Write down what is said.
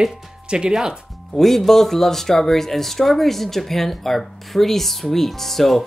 Check it out. We both love strawberries, and strawberries in Japan are pretty sweet. So